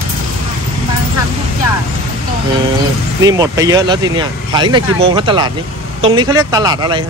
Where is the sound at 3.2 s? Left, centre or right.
Centre.